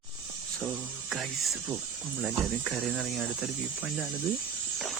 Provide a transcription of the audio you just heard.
So guys, അപ്പോൾ നമ്മളെല്ലാവരും കരയിൽ നിന്നിറങ്ങി അടുത്തൊരു വ്യൂ പോയിന്റാണിത്.